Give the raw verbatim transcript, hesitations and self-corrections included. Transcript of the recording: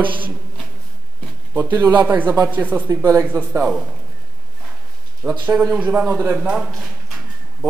Po tylu latach zobaczcie, co z tych belek zostało. Dlaczego nie używano drewna? Bo